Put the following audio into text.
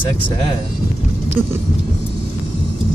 Sexy.